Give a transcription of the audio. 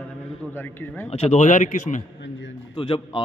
मेरे को 2021 में। अच्छा, 2021 में। हाँ जी, हाँ जी। तो जब